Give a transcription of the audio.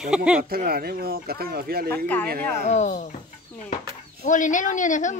Ua li neb lub niag no.